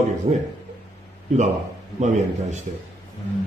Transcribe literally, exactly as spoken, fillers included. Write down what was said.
けですね、ユダは間宮に対して。